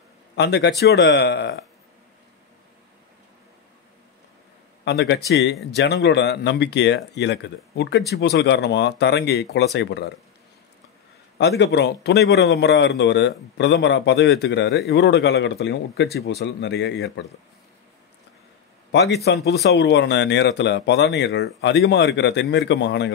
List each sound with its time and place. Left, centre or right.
0.4 s a man's voice: left
4.8 s a man's voice: left
11.3 s a man's voice: left
18.9 s a man's voice: left